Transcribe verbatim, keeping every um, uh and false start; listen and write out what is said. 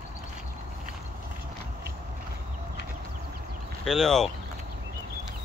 Hello.